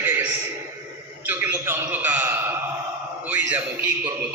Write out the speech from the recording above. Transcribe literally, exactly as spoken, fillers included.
গেছে, চোখে মুখে অন্ধকার, কই যাব, কি করব।